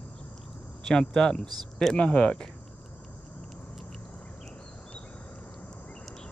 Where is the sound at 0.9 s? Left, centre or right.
Centre.